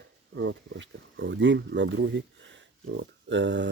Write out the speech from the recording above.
От, бачите, на одній, на другій. От.